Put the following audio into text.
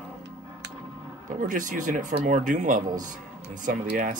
But we're just using it for more Doom levels and some of the